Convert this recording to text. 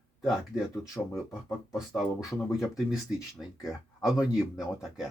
Так, де тут що ми поставимо, що-небудь оптимістичненьке, анонімне отаке.